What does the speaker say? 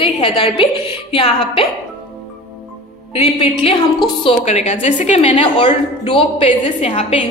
Header भी यहाँ पे रिपीटली हमको शो करेगा। जैसे कि मैंने और दो पेजेस यहाँ पे।